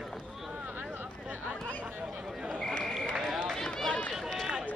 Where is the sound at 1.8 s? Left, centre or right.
Right.